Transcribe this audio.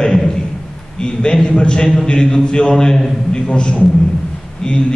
Il 20% di riduzione di consumi, il